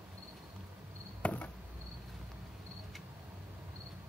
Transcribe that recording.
(no speech)